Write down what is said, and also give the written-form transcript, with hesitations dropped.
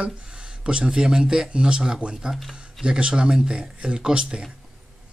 Pues sencillamente no se la cuenta, ya que solamente el coste.